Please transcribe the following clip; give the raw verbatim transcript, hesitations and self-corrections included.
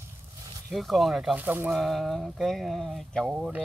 Sứ con là trồng trong cái chậu.